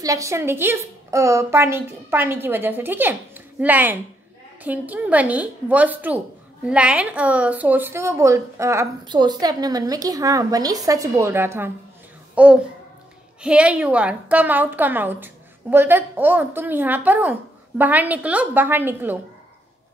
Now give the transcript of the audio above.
Reflection दिखी उस पानी की वजह से, ठीक है। Lion thinking Bunny was true. Lion सोचते हुए अब सोचते हैं अपने मन में कि हाँ, बनी सच बोल रहा था। Oh, here you are, come out, come out. बोलता है, ओ तुम यहाँ पर हो, बाहर निकलो, बाहर निकलो।